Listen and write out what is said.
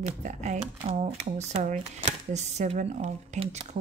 With the Eight of, oh sorry, the Seven of Pentacles.